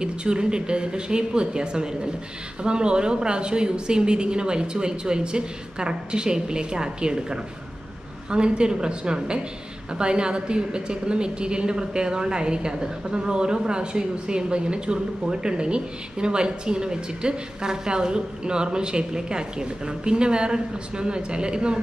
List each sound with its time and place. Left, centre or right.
0.0 s a woman's voice: right